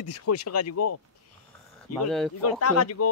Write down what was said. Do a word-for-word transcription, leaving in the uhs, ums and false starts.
오셔가지고 이걸 맞아요. 이걸 꼭 그- 따가지고.